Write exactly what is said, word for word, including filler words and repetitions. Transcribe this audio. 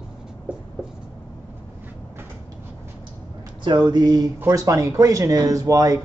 So the corresponding equation is y.